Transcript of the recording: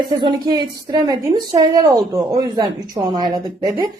Sezon 2'ye yetiştiremediğimiz şeyler oldu. O yüzden 3'ü onayladık dedi.